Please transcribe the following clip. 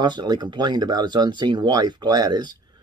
Constantly complained about his unseen wife, Gladys.